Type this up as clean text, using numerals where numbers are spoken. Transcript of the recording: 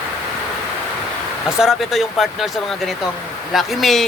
Masarap ito yung partner sa mga ganitong Lucky Me.